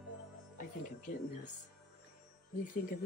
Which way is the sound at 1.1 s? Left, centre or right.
Left.